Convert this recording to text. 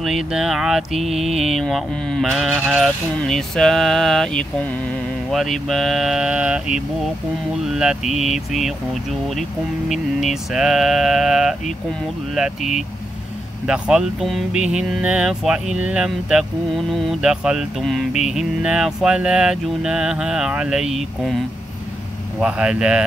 الرضاعة وأمهات نسائكم وربائبكم اللاتي في حجوركم من نسائكم اللاتي دخلتم بهن، فإن لم تكونوا دخلتم بهن فلا جناح عليكم.